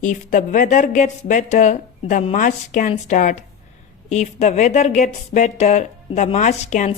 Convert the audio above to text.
If the weather gets better, the match can start. If the weather gets better, the match can